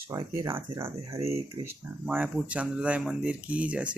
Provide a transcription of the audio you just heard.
সবাইকে রাধে রাধে, হরে কৃষ্ণা। মায়াপুর চন্দ্রোদয় মন্দির কি জয়।